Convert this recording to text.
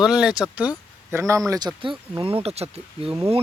முதல்நிலை சத்து, இரண்டாம் நிலை சத்து, நுண்ணூட்டச்சத்து, இது மூணு.